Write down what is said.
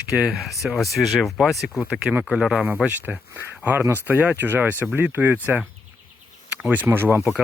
Освіжив пасіку такими кольорами, бачите, гарно стоять, вже ось облітуються. Ось можу вам показати.